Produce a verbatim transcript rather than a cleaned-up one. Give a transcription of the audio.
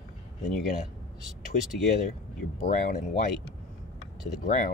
Then you're gonna twist together your brown and white to the ground.